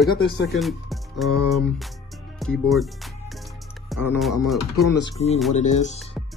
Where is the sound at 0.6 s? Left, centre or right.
Centre.